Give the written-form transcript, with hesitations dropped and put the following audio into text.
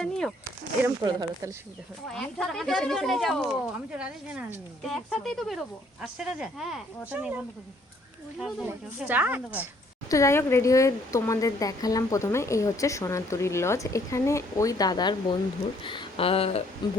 নিও, এরম করে ধরো তাহলে সুবিধা হয়। আমি তো রাজার জন্য যাবো, আমি তো রাজের জন্য আসবো। একসাথেই তো বেরোবো। আসছে রাজা? হ্যাঁ। ওটা নিয়ে বন্ধ করবি। স্টার্ট। তো যাই হোক, রেডি হয়ে তোমাদের দেখালাম প্রথমে। এই হচ্ছে সোনাতরীর লজ। এখানে ওই দাদার বন্ধুর।